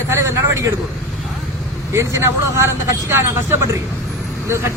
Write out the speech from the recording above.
தலைவர் நடவடிக்கை எடுக்கணும். ஏன்னு அவ்வளவு காலம் இந்த கட்சிக்காக நான் கஷ்டப்பட்டிருக்கேன். இந்த கட்சி.